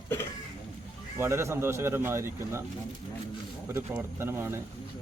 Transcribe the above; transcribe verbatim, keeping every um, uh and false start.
വളരെ സന്തോഷകരമായിരിക്കുന്ന ഒരു പ്രവർത്തനമാണ്.